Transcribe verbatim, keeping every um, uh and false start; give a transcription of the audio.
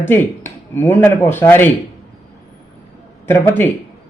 ప్రతి మూడు నెలలకు ఒకసారి తిరుపతి.